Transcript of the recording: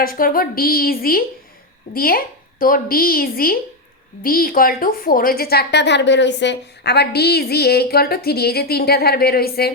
করবো ডিইজি দিয়ে। তো DEG B equal to 4, ওই যে চারটা ধার বের হইছে। আবার DEG A equal to 3, এই যে তিনটা ধার বের হইছে।